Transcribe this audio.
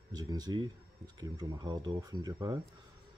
As you can see, this came from a hard off in Japan.